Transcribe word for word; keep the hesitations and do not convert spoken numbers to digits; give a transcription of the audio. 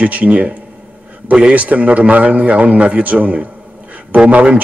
Dzieci nie. Bo ja jestem normalny, a on nawiedzony. Bo małym